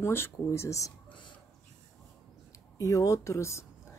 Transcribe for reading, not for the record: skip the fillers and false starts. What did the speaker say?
Algumas coisas. E outros.